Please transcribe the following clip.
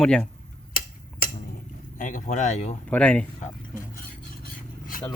หมดยัง อันนี้ก็พอได้อยู่ พอได้นี่ ครับ